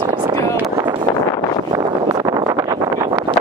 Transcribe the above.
Just go.